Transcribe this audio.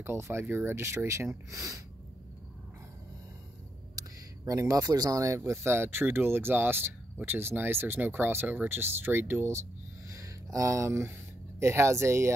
5-year registration. Running mufflers on it with true dual exhaust, which is nice. There's no crossover, just straight duals. It has a